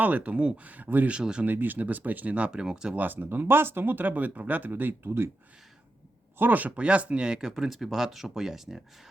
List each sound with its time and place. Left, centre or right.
0.0 s speech: right
1.1 s speech: centre
1.5 s speech: right; by 2.9 s centre
2.9 s speech: right
6.4 s speech: right; by 8.8 s centre